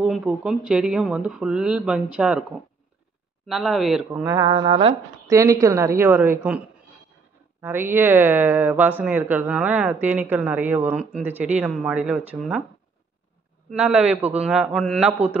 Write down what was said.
பூவும் பூக்கும், செடியும் வந்து ஃபுல் பஞ்சாக இருக்கும், நல்லாவே இருக்குங்க. அதனால் தேனீக்கள் நிறைய வர வைக்கும். நிறைய வாசனை இருக்கிறதுனால தேனீக்கள் நிறைய வரும். இந்த செடியை நம்ம மாடியில் வச்சோம்னா நல்லாவே பூக்குங்க. ஒன்றா பூத்துரும்.